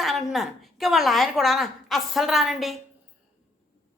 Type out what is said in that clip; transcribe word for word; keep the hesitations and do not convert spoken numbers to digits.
రానంటున్నాను. ఇంకా వాళ్ళ ఆయన కూడా అస్సలు రానండి.